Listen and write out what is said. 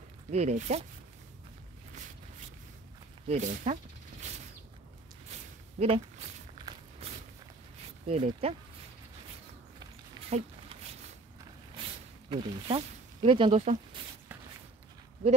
グレちゃん。グレさん。グレ。グレちゃん。はい。グレさん。グレちゃんどうした？グレ。